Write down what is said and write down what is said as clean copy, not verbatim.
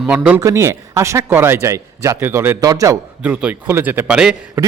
মণ্ডলকে নিয়ে আশা করাই যায় জাতীয় দলের দরজাও দ্রুতই খুলে যেতে পারে।